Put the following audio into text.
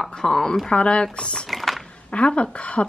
Calm products. I have a couple.